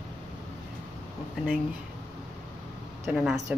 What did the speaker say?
Opening to the master